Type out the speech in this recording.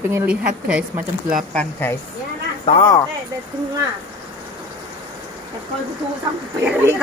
Pengen lihat guys, macam 8 guys. Toh.